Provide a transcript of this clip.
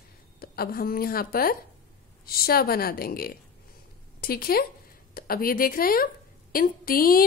तो अब हम यहाँ पर श बना देंगे, ठीक है। तो अब ये देख रहे हैं आप, इन तीन।